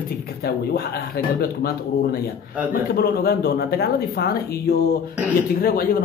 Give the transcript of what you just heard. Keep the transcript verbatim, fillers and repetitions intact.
Tegi kartaa wey waxa ah reer galbeedku maanta ururinayaan. Marka baloon ogaan doonaa dagaaladii Faane iyo iyo Tigreegu ayagana.